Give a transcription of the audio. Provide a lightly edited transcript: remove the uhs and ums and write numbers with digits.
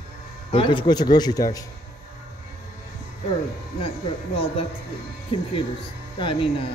What's a grocery tax? Or not, well, that's computers. I mean,